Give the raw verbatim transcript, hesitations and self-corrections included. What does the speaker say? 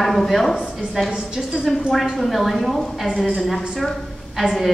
Automobiles is that it's just as important to a millennial as it is an Xer, as it